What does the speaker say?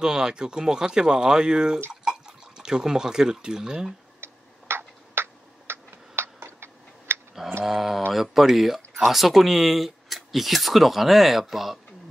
ドな曲も書けば、ああいう曲も書けるっていうね。ああ、やっぱり、あそこに行き着くのかね、やっぱ。